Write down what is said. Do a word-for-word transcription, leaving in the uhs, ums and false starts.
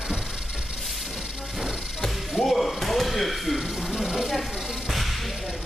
Вот, молодец, сын.